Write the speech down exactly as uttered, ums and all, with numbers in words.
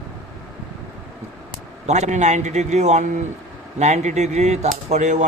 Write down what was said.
Ninety degree, one ninety degree, তারপরে।